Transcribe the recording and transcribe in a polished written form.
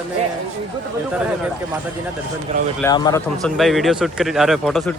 તમે જોતા રહેજો, કેમ કે માતાજીના દર્શન કરાવું. એટલે અમારો થોમસનભાઈ વિડીયો શૂટ કરી, અરે ફોટો શૂટ.